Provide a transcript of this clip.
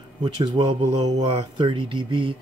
which is well below 30 dB.